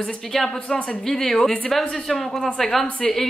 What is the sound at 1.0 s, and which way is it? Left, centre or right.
A woman's voice, centre.